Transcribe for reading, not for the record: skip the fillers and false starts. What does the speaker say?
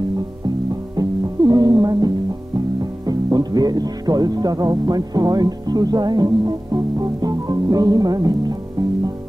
Niemand. Und wer ist stolz darauf, mein Freund zu sein? Niemand.